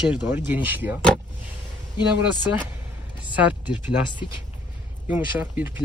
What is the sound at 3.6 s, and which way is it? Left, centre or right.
Speech, centre.